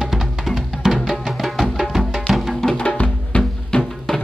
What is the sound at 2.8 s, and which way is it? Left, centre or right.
Music, left.